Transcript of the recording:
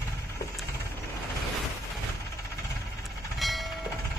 (no speech)